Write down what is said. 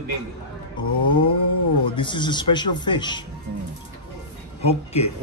Big. Oh, this is a special fish. Hokke.